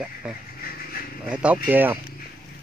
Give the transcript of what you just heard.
Thấy tốt ghê không?